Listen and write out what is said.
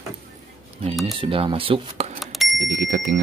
Nah, ini sudah masuk. Jadi kita tinggal